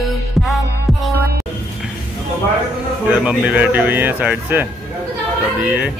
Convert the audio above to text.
इधर मम्मी बैठी हुई हैं साइड से। तो अभी ये।